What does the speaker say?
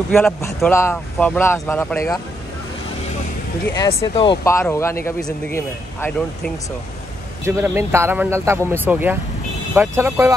UP वाला थोड़ा formula आजमाना पड़ेगा, क्योंकि ऐसे तो पार होगा नहीं कभी ज़िंदगी में, I don't think so. जो मेरा मेन तारामंडल था वो मिस हो गया, बट चलो कोई बात।